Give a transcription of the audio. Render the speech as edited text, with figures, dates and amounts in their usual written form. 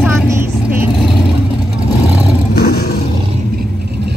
On these things.